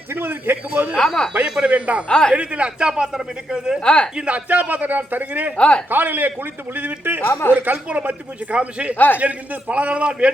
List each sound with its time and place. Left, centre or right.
0.1 s a man's voice: right
0.9 s speech: centre
1.5 s a man's voice: centre
2.0 s speech: centre
2.3 s speech: right
3.8 s a woman's voice: centre
4.3 s a man's voice: right
5.5 s a woman's voice: left
5.9 s a man's voice: right
7.3 s a woman's voice: left
7.5 s a man's voice: right
7.9 s a man's voice: right